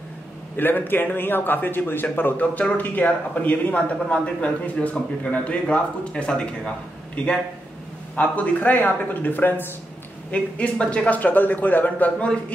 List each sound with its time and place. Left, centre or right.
0.6 s speech: left; by 6.7 s centre
8.2 s a man's voice: left
10.3 s a man's voice: centre